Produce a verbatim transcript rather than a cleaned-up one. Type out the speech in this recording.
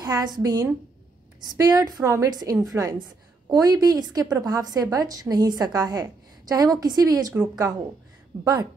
Has been spared from its influence. कोई भी इसके प्रभाव से बच नहीं सका है, चाहे वो किसी भी एज ग्रुप का हो। बट।